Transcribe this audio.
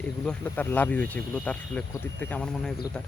এগুলো আসলে তার লাভই হয়েছে, এগুলো তার আসলে ক্ষতির থেকে আমার মনে হয় এগুলো তার।